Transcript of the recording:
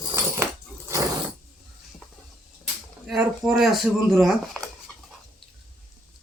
এরপরে আছে বন্ধুরা।